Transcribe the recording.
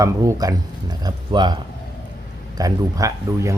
ความรู้กันนะครับว่าการดูพระดูยัง